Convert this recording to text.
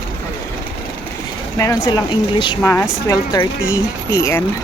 Meron silang English Mass, 12:30 p.m.